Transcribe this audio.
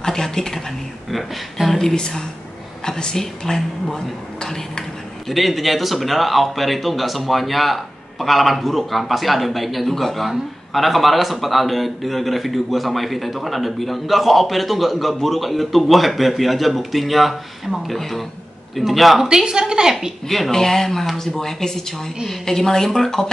Hati-hati ke depannya dan lebih bisa apa sih, plan buat kalian ke depannya. Jadi intinya itu sebenarnya au pair itu nggak semuanya pengalaman buruk kan, pasti ada baiknya juga kan. Karena kemarin kan sempat ada gara-gara video gua sama Evita itu kan ada bilang, enggak kok, au pair itu nggak buruk kayak gitu, gua happy happy aja buktinya. Emang gitu. Intinya buktinya sekarang kita happy. Gitu. Ya emang harus dibawa happy sih, coy. Iya. Ya gimana lagi, au pair.